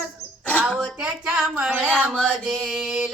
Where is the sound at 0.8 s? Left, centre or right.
Centre.